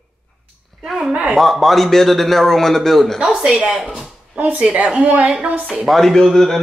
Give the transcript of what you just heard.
Now I'm mad. Bodybuilder De Niro in the building. Don't say that. Don't say that. One, don't say that. Bodybuilder De